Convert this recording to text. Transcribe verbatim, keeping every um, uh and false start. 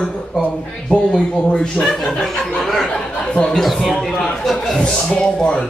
Um, Bullwinkle Horatio from, from, from Svalbard.